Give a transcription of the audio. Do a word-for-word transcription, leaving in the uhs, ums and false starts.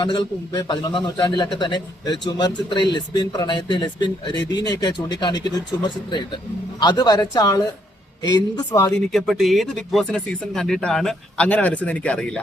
നൂറ്റാണ്ടുകൾക്ക് മുമ്പേ പതിനൊന്നാം നൂറ്റാണ്ടിലൊക്കെ തന്നെ ഏഹ്, ചുമർ ചിത്രയിൽ ലെസ്ബിയൻ പ്രണയത്തെ, ലെസ്ബിയൻ രതീനെയൊക്കെ ചൂണ്ടിക്കാണിക്കുന്ന ഒരു ചുമർ ചിത്രമുണ്ട്. അത് വരച്ച ആള് എന്ത് സ്വാധീനിക്കപ്പെട്ട് ഏത് ബിഗ് ബോസിന്റെ സീസൺ കണ്ടിട്ടാണ് അങ്ങനെ വരച്ചതെന്ന് എനിക്കറിയില്ല.